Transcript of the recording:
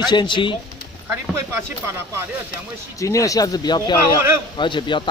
1700。今天的虾子比较漂亮，而且比较大。